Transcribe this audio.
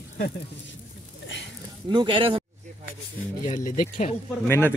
नू कह रहा था यार, ले देखे। मेहनत।